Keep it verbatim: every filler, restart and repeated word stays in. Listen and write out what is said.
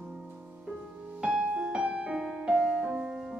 (no speech)